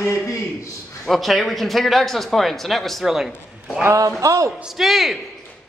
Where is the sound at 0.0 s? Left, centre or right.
Left.